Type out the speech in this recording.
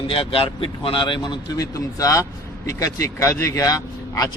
द्या, गारपीट होणार आहे, म्हणून तुम्ही तुमचा पिकाची काळजी घ्या.